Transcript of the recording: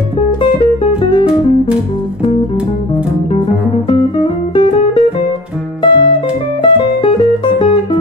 (no speech)